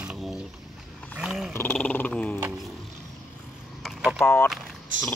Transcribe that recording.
ពពត។